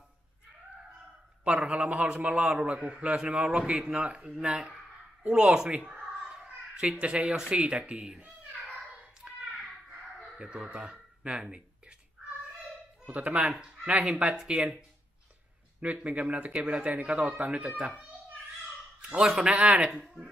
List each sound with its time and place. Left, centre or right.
1.4 s a man's voice: right
5.9 s a sound: centre
7.3 s a man's voice: centre
8.7 s a sound: right
10.2 s speech: centre
13.0 s a man's voice: right
14.5 s speech: centre
15.8 s a man's voice: right
18.9 s a man's voice: centre